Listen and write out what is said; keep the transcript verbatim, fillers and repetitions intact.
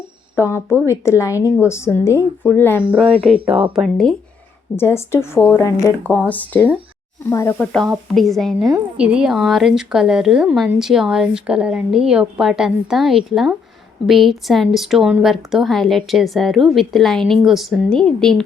Top with lining వస్తుంది. Full embroidery top అండి. Just four hundred cost. మరొక top design ఇది. ఆరెంజ్ colour, మంచి ఆరెంజ్ కలర్ అండి. యోక్ పార్ట్ అంతా ఇట్లా beads and stone వర్క్తో హైలైట్ చేశారు. విత్ లైనింగ్ వస్తుంది. దీని.